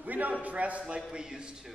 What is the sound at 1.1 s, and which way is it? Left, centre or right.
Speech, centre.